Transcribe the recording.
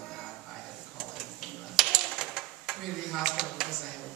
That I had to call in from the community hospital because I have a